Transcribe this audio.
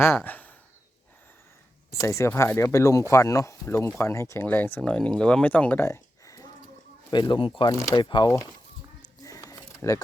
ใส่เสื้อผ้าเดี๋ยวไปลมควันเนาะลมควันให้แข็งแรงสักหน่อยหนึ่งหรือว่าไม่ต้องก็ได้ ไปลมควันไปเผา แล้ว